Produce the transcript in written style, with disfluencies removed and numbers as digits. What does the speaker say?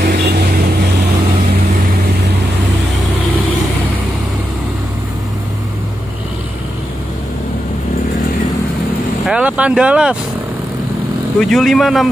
Elf Andalas 7561.